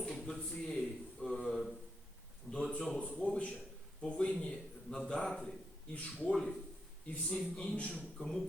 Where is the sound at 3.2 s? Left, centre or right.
Left; by 6.5 s centre.